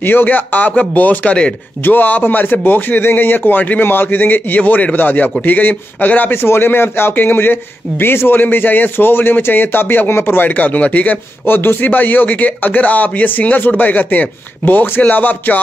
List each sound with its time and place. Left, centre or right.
0.0 s a man's voice: left
3.8 s a man's voice: left
6.3 s a man's voice: left
10.5 s speech: left
11.4 s a man's voice: left